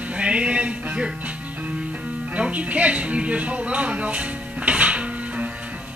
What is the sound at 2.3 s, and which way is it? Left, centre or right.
Music, right.